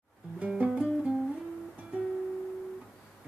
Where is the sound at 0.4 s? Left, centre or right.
Right.